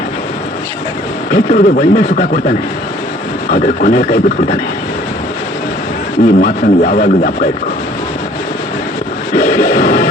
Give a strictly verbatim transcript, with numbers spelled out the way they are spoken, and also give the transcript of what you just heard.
ಕೆಟ್ಟವ್ರಿಗೆ ಒಳ್ಳೆ ಸುಖ ಕೊಡ್ತಾನೆ, ಆದ್ರೆ ಕೊನೆ ಕೈ ಬಿಟ್ಬಿಡ್ತಾನೆ. ಈ ಮಾತನ್ನು ಯಾವಾಗಲೂ ಜ್ಞಾಪಕ ಇಟ್ಕೋ.